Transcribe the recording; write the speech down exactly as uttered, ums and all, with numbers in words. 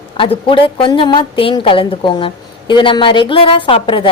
அது கூட கொஞ்சமாக தேன் கலந்துக்கோங்க. இதை நம்ம ரெகுலராக சாப்பிட்றத.